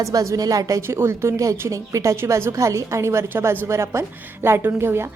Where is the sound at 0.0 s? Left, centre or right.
Right.